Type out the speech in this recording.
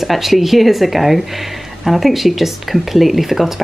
Actually years ago, and I think she just completely forgot about.